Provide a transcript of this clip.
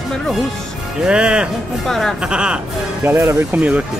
Submarino russo. É. Vamos comparar. Galera, vem comigo aqui.